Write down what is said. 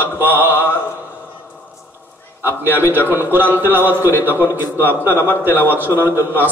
আকবার। আপনি আমি যখন কোরআন তেলাওয়াত করি তখন কিন্তু আপনার আমার তেলাওয়াত শোনার জন্য।